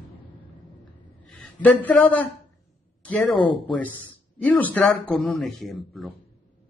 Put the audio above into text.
De entrada, quiero pues ilustrar con un ejemplo.